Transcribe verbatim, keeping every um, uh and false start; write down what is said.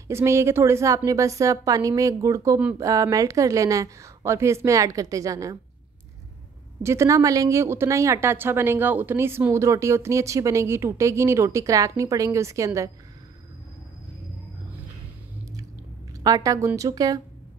इसमें यह कि थोड़ा सा आपने बस पानी में गुड़ को मेल्ट कर लेना है और फिर इसमें ऐड करते जाना है। जितना मलेंगे उतना ही आटा अच्छा बनेगा, उतनी स्मूथ रोटी उतनी अच्छी बनेगी, टूटेगी नहीं रोटी, क्रैक नहीं पड़ेंगे उसके अंदर। आटा गुन चुका है।